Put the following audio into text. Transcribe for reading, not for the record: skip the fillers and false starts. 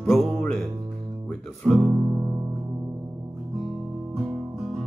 Rolling with the flow.